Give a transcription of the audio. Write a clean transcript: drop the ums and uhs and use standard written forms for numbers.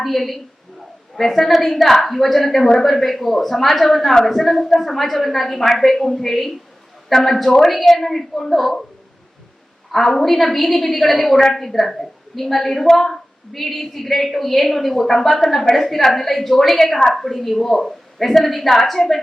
ಹಾದಿಯಲ್ಲಿ ವ್ಯಸನದಿಂದ ಯುವಜನತೆ ಹೊರಬರಬೇಕು, ಸಮಾಜವನ್ನ ವ್ಯಸನ ಮುಕ್ತ ಸಮಾಜವನ್ನಾಗಿ ಮಾಡ್ಬೇಕು ಅಂತ ಹೇಳಿ ತಮ್ಮ ಜೋಳಿಗೆಯನ್ನ ಹಿಡ್ಕೊಂಡು ಆ ಊರಿನ ಬೀದಿ ಬೀದಿಗಳಲ್ಲಿ ಓಡಾಡ್ತಿದ್ರಂತೆ. ನಿಮ್ಮಲ್ಲಿರುವ ಬೀಡಿ, ಸಿಗರೇಟು ಏನು ನೀವು ತಂಬಾಕನ್ನ ಬಳಸ್ತೀರಾ, ಅದನ್ನೆಲ್ಲ ಈ ಜೋಳಿಗೆಗೆ ಹಾಕ್ಬಿಡಿ, ನೀವು ವ್ಯಸನದಿಂದ ಆಚೆ ಬನ್ನಿ.